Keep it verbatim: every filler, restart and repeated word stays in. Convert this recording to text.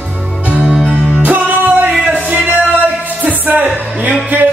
この愛なしでは生きてさえゆけ。